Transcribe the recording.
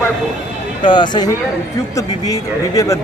तर असं हे उपयुक्त बीबीएबद्दल.